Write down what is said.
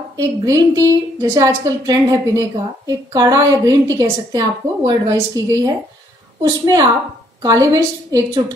एक green tea, जैसे आजकल ट्रेंड है पीने का, एक काढ़ा या ग्रीन टी कह सकते हैं आपको, वो एडवाइस की गई है। उसमें आप काली मिर्च एक चुटकी।